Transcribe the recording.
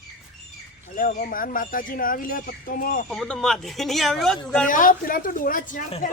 અલે હવે માન માતાજી ના આવી લે પત્તોમાં. અમે તો માથે નહીં આવ્યો જુગાર. અરે આ પેલા તો ડોળા ચાર.